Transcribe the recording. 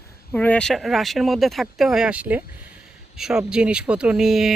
রাশের মধ্যে থাকতে হয় আসলে, সব জিনিসপত্র নিয়ে।